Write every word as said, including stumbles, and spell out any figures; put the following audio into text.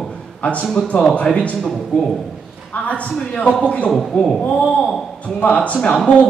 아침부터 갈비찜도 먹고 아, 아침을요? 떡볶이도 먹고 어. 정말 아침에 안 먹어.